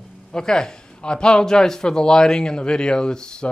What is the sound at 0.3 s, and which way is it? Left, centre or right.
Speech, centre.